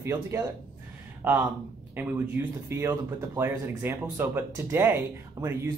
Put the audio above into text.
Field together. And we would use the field and put the players an example. So, but today I'm going to use